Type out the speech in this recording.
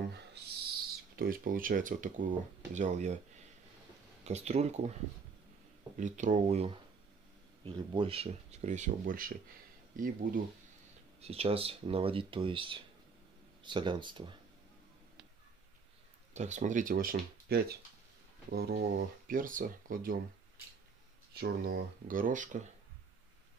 То есть получается, вот такую взял я кастрюльку литровую или больше, скорее всего больше. И буду сейчас наводить, то есть, солянство. Так, смотрите, в общем, 5 лаврового перца кладем, черного горошка.